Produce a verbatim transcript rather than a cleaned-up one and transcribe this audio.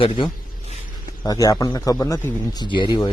કરજો. બાકી આપણને ખબર નથી વીંછી ઝેરી હોય.